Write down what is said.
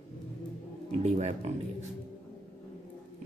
Dy upon dx.